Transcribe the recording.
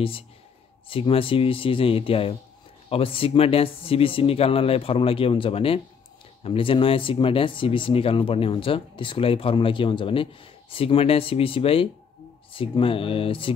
Sigma सिबिसी चाहिँ यति आयो। अब sigma dash CBC निकाल्नलाई formula के हुन्छ भने हामीले चाहिँ नयाँ sigma dash CBC निकाल्नुपर्ने हुन्छ। त्यसको लागि फर्मुला के हुन्छ भने sigma dash CBC by sigma।